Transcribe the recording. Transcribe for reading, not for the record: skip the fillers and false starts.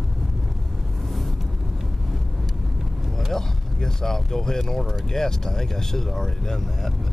Well, I guess I'll go ahead and order a gas tank. I should have already done that, but.